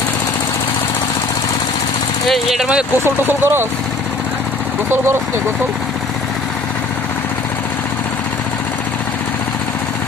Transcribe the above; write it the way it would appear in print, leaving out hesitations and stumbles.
এই এটার মধ্যে গোসল টোসল করস? গোসল করস নি? গোসল?